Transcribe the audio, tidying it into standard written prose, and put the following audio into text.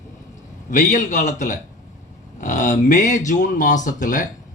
வெயில் காலத்தில் May June மாதத்தில்.